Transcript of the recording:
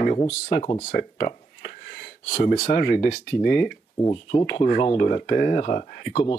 Numéro 57. Ce message est destiné aux autres gens de la Terre et comment.